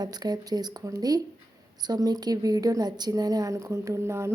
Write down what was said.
Subscribe చేసుకోండి. So మీకు ఈ వీడియో నచ్చిందని అనుకుంటున్నాను.